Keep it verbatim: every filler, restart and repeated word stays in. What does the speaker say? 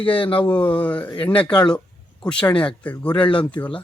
ಈಗ ನಾವು ಎಣ್ಣೆಕಾಳು ಕುರ್ಸಾಣಿ ಹಾಕ್ತೇವೆ, ಗುರೆಳ್ಳು ಅಂತೀವಲ್ಲ.